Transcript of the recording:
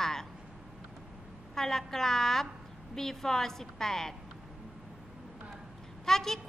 Paragraph before 18 ถ้าคลิก